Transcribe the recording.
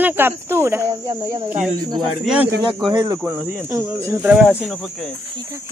Una captura. Y el guardián quería cogerlo con los dientes. Si otra vez así no fue que...